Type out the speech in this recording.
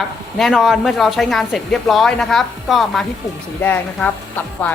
แน่นอนเมื่อเราใช้งานเสร็จเรียบร้อยนะครับ ก็มาที่ปุ่มสีแดงนะครับ ตัดไฟ